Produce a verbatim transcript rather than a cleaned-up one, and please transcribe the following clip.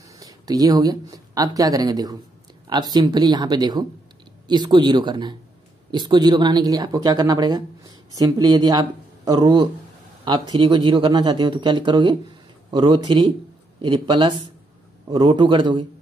तो ये हो गया। अब क्या करेंगे देखो, आप सिंपली यहाँ पे देखो इसको जीरो करना है। इसको जीरो बनाने के लिए आपको क्या करना पड़ेगा, सिंपली यदि आप रो आप थ्री को जीरो करना चाहते हो तो क्या करोगे, रो थ्री यदि plus row to कर दोगे।